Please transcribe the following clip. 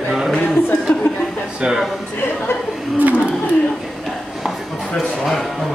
So That's slow.